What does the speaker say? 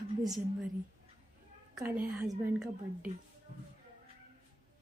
26 जनवरी, कल है हस्बैंड का बर्थडे।